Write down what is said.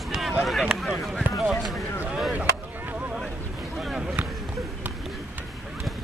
Dawaj, dawaj.